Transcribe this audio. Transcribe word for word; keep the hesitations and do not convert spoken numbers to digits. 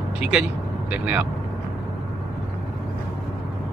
ठीक है जी, देख लें आप।